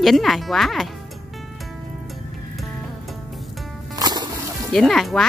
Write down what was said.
Dính rồi, quá rồi. Dính rồi, quá.